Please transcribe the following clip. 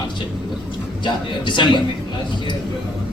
March, December. Last year.